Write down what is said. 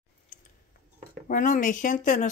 Bueno, mi gente,